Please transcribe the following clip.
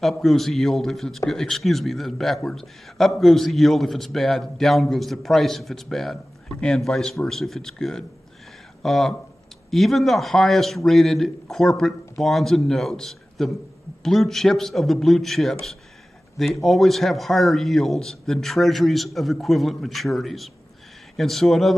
Up goes the yield if it's good. Excuse me, that's backwards. Up goes the yield if it's bad, down goes the price if it's bad, and vice versa if it's good. Even the highest rated corporate bonds and notes, the blue chips of the blue chips, they always have higher yields than treasuries of equivalent maturities. And so in other